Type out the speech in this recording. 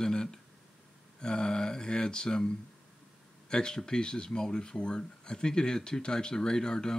In it, had some extra pieces molded for it. I think it had two types of radar dome.